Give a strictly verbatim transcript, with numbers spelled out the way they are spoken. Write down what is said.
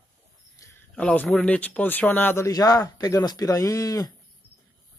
Olha lá os murinetes posicionados ali já, pegando as piranhinhas.